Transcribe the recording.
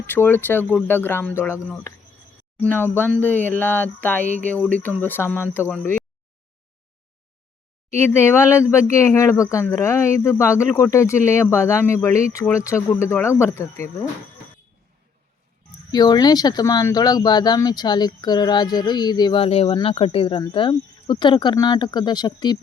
ಚೋಳಚಗುಡ್ಡ ಗ್ರಾಮದೊಳಗೆ ನೋಡ್ರಿ. ನಾವು ಬಂದು ಎಲ್ಲ ತಾಯಿಗೆ ಉಡಿ ತುಂಬ ಸಾಮಾನು ತಗೊಂಡ್ವಿ. ಈ ದೇವಾಲಯದ ಬಗ್ಗೆ ಹೇಳ್ಬೇಕಂದ್ರ ಇದು ಬಾಗಲಕೋಟೆ ಜಿಲ್ಲೆಯ ಬಾದಾಮಿ ಬಳಿ ಚೋಳಚಗುಡ್ಡದೊಳಗೆ ಬರ್ತೈತಿ ಇದು. 7ನೇ ಶತಮಾನದೊಳಗೆ ಬಾದಾಮಿ ಚಾಲುಕ್ಯರ ರಾಜರು ಈ ದೇವಾಲಯವನ್ನ ಕಟ್ಟಿದ್ರಂತ. ಉತ್ತರ ಕರ್ನಾಟಕದ ಶಕ್ತಿ.